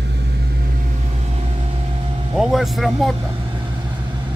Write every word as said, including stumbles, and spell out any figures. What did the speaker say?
Ovo je sramota.